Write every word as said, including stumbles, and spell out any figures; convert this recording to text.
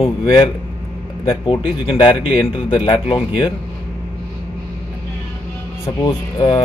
Where that port is, you can directly enter the lat long here. Suppose uh,